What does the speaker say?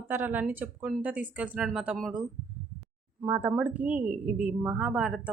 అవతారాలన్నీ చెప్పుకుంటూ తీసుకెళ్తున్నాడు మా తమ్ముడు. మా తమ్ముడికి ఇది మహాభారతం.